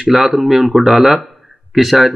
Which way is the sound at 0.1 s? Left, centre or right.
Centre.